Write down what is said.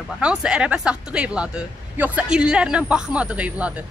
Var? Hansı ərəbə satdığı evladı, yoxsa illərlə baxmadığı evladı?